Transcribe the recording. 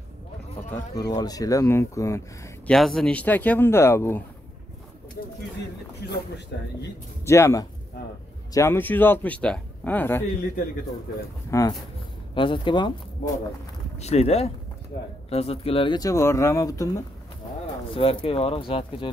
Bir qator ko'rib olishinglar mumkin. Gazi nechta aka bunda bu? 350, 360 ta. Jami. Ha. Jami 360 ta. Ha, 50 taga to'g'ri keladi. Ha. Rozetka bormi? Bor. Ishlaydi? Ishlaydi. Rozetkalargacha bor. Rama butunmi? Ha, rama. Svarka, yoriq, жатка.